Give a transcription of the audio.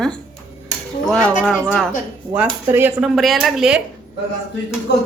वा वा वा, वास तर एक नंबर यायला लागले. बघ आता तुझी तूच.